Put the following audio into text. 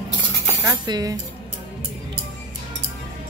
Kasih.